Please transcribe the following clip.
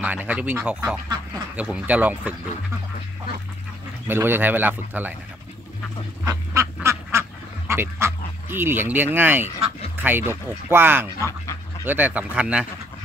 มาเนี่ยเขาจะวิ่งเข้าคอกเดี๋ยวผมจะลองฝึกดู ไม่รู้ว่าจะใช้เวลาฝึกเท่าไหร่นะครับ เป็ด อี้เหลียงเลี้ยงง่ายไข่ดกอกกว้าง แต่สำคัญนะ